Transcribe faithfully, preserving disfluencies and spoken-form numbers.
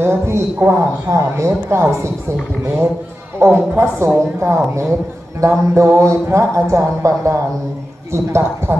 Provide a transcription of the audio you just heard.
นื้อที่กว้าง ห้า เมตร เก้าสิบ เซนติเมตร องค์พระสูง เก้า เมตร นำโดยพระอาจารย์บันดาลจิตตธ